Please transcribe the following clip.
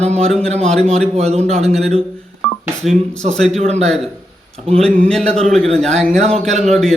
ഇങ്ങനെ മാറി മാറി പോയതുകൊണ്ടാണ് ഇങ്ങനെ ഒരു മുസ്ലിം സൊസൈറ്റി ഇവിടെ ഉണ്ടായത്. അപ്പോൾ നിങ്ങൾ ഇന്നെയല്ല തെറി വിളിക്കുന്നത്. ഞാൻ എങ്ങനെ നോക്കിയാലും നിങ്ങൾ.